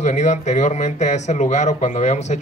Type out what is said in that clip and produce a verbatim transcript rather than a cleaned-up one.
Venido anteriormente a ese lugar o cuando habíamos hecho